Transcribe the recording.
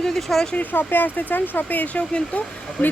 যদি সরাসরি শপে আসতে চান, শপে এসেও কিন্তু।